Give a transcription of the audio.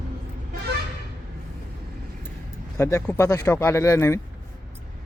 सध्या खूप असा स्टॉक आलेला आहे नवीन.